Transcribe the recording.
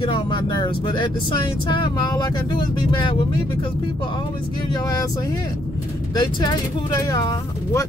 Get on my nerves. But at the same time, all I can do is be mad with me, because people always give your ass a hint. They tell you who they are, what